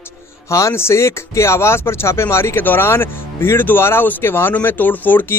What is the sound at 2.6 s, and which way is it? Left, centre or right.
A man's voice, left.